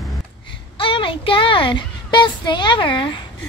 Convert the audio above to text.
Oh my god, best day ever.